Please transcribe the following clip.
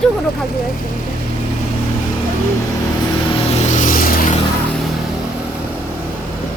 쪽으로 가기로 했습니다.